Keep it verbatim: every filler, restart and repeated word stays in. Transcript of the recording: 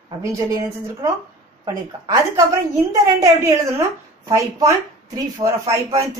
அப்படின்னு சொல்லி என்ன செஞ்சிருக்கிறோம், பண்ணியிருக்கோம். அதுக்கப்புறம் இந்த ரெண்டை எப்படி எழுதணும்னா five point three four five point.